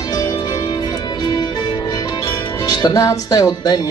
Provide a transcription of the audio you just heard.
14. dne.